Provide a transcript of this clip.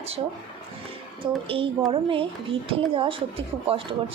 তো এই গরমে ভিড় ঠেলে যাওয়া সত্যি খুব কষ্টকর।